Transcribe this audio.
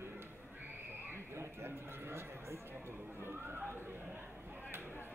You don't get.